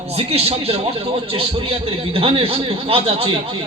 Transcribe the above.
জিকির শব্দের অর্থ হচ্ছে শরীয়তের বিধানের শুধু কাজ আছে।